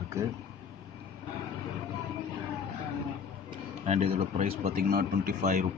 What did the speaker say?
இருக்குது. அண்ட் இதோட ப்ரைஸ் பார்த்தீங்கன்னா 25.